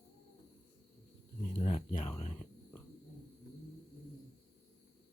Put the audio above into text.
นี่รากยาวนะฮะ